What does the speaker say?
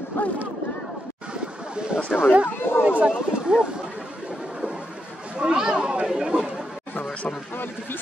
Jag ska vara. Ja, exakt. Det var som.